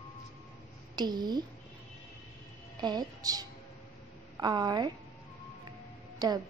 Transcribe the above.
T H R.